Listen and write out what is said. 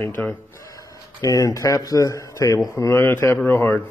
Same time. And tap the table. I'm not going to tap it real hard.